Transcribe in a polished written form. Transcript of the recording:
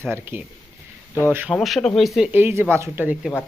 আর কি। তো সমস্যাটা হয়েছে এই যে বাছুরটা দেখতে পাচ্ছেন।